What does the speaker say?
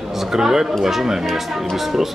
Закрывай, положи на место. И без спроса.